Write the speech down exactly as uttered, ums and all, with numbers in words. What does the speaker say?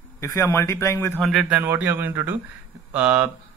If you are multiplying with hundred, then what you are going to do? Uh,